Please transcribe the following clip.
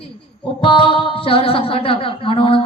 उप शहर संघटक म्हणून.